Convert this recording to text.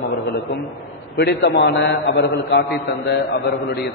அவர்களுக்கும் பிடித்தமான அவர்கள் காட்டி தந்த அவர்களுடைய